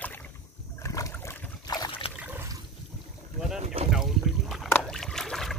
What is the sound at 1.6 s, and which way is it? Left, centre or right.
Boat, left.